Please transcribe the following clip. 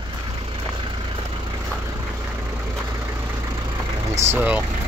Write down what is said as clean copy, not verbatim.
And so